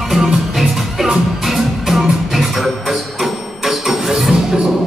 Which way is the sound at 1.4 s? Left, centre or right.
Centre.